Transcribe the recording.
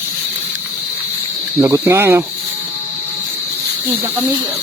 Lagot nga eh, no? Hindi kami.